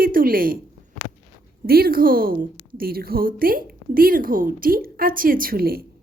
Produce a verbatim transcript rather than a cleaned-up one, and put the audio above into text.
তুলে। দীর্ঘ, দীর্ঘতে দীর্ঘটি আছে ঝুলে।